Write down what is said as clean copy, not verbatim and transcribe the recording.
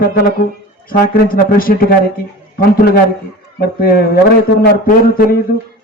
పెద్దలకు, సహకరించిన ప్రెసిడెంట్ గారికి, పంతులు గారికి, మరి ఎవరైతే ఉన్నారో పేర్లు తెలియదు.